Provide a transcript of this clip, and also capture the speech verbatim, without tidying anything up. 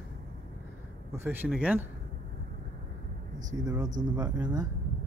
We're fishing again. You see the rods on the background there.